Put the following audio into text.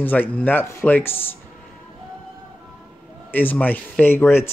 Like Netflix is my favorite.